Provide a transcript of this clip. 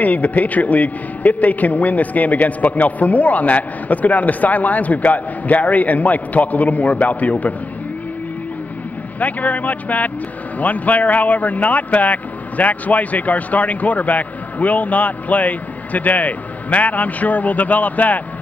League, the Patriot League, if they can win this game against Bucknell. For more on that, let's go down to the sidelines. We've got Gary and Mike to talk a little more about the opener. Thank you very much, Matt. One player, however, not back. Zach Swycik, our starting quarterback, will not play today. Matt, I'm sure, will develop that.